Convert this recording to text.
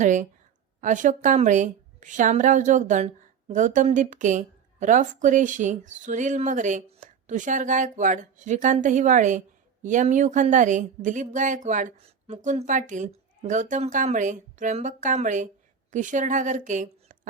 Ashok Kamble, Shamrao Jogdand, Gautam Dipke, Rauf Qureshi, Sunil Magare, Tushar Gaikwad, Shrikant Hiwale, M. U. Khandare, Dilip Gaikwad, Mukund Patil, Gautam Kamble, Trimbak Kamble, Kishor Dhagarke.